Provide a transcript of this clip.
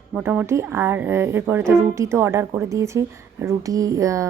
মোটামুটি। আর এরপরে তো রুটি তো অর্ডার করে দিয়েছি, রুটি।